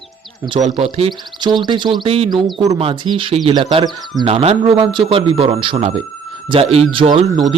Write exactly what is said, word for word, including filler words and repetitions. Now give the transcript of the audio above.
জলপথে চলতে চলতেই নৌকোর মাঝি সেই এলাকার নানান রোমাঞ্চকর বিবরণ শোনাবে, যা এই জল নদী।